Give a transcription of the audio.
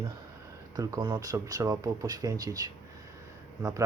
Tylko no, trzeba poświęcić naprawdę.